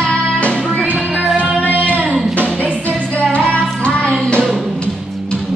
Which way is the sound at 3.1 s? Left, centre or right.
Left.